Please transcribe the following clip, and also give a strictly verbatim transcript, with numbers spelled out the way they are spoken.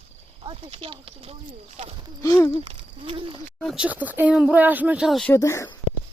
Ateş yakıp şurada uyuyoruz. Çıktık. Eymen burayı açmaya çalışıyordu.